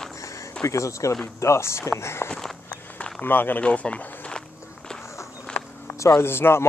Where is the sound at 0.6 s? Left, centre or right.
Left.